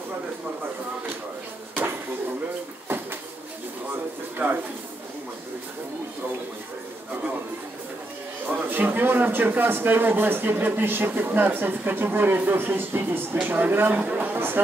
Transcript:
Поздравляем. Чемпионом Черкасской области 2015 в категории до 60 килограмм.